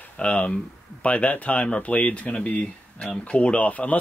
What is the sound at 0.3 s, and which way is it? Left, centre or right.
Speech, left.